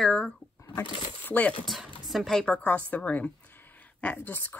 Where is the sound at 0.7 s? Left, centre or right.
Left.